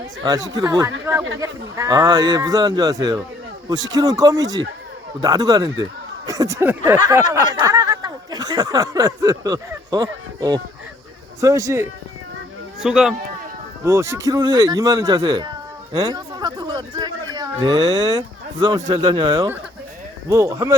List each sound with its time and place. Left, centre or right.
0.2 s a man's voice: centre